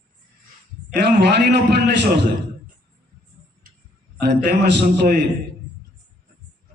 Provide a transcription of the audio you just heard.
એમ વાણીનો પણ નશો છે. અને તેમાં સંતોએ.